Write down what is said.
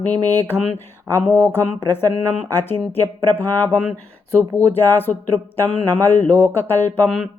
अमोघं प्रसन्नम् अचिन्त्यप्रभावं सुपूजा सुतृप्तं नमल्लोककल्पम्.